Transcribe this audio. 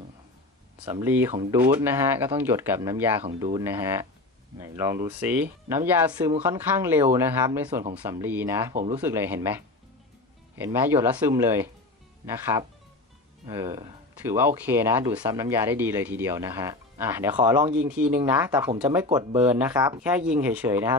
สำลีของดูดนะฮะก็ต้องหยดกับน้ำยาของดูดนะฮะ ไหนลองดูซิน้ำยาซึมค่อนข้างเร็วนะครับในส่วนของสำลีนะผมรู้สึกเลยเห็นไหม หยดแล้วซึมเลย นะครับ ถือว่าโอเคนะดูดซับน้ำยาได้ดีเลยทีเดียวนะฮะเดี๋ยวขอลองยิงทีนึงนะแต่ผมจะไม่กด burn นะครับแค่ยิงเฉยๆนะฮะ